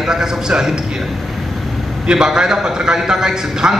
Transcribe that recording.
का सबसे अहित किया है। ये बाकायदा पत्रकारिता का एक सिद्धांत।